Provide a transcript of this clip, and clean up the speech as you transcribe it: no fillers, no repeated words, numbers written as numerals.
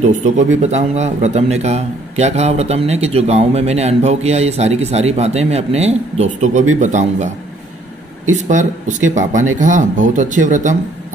दोस्तों को भी बताऊंगा। व्रतम ने कहा, क्या कहा व्रतम ने कि जो गांव में मैंने अनुभव किया ये सारी की सारी बातें मैं अपने दोस्तों को भी बताऊंगा। इस पर उसके पापा ने कहा, बहुत अच्छे व्रतम,